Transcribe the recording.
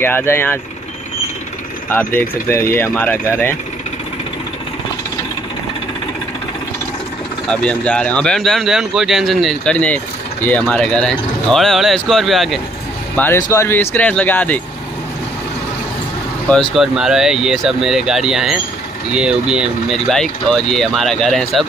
आ जाए यहाँ, आप देख सकते हो ये हमारा घर है। अभी हम जा रहे हैं। बहन बहन बहन कोई टेंशन नहीं करनी, ये हमारे घर है। ओले ओले स्कोर भी आगे बाहर, स्कोर भी स्क्रैच लगा दी और स्कोर मारा है। ये सब मेरे गाड़ियाँ हैं, ये उभी हैं मेरी बाइक और ये हमारा घर है सब।